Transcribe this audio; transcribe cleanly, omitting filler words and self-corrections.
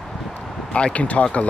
I can talk a